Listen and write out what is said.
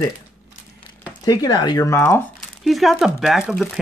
Take it out of your mouth. He's got the back of the